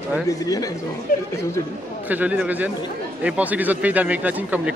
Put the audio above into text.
Les Brésiliennes, elles sont jolies. Très jolies les Brésiliennes. Et vous pensez que les autres pays d'Amérique latine comme les